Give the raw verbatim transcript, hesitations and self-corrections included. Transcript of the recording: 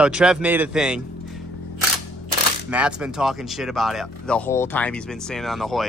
So Trev made a thing. Matt's been talking shit about it the whole time he's been standing on the hoist.